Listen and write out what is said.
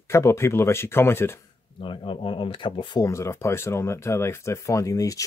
A couple of people have actually commented on a couple of forums that I've posted on that they're finding these